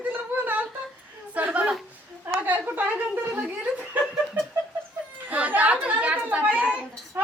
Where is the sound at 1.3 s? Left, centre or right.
Right.